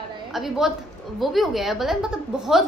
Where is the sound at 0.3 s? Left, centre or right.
Centre.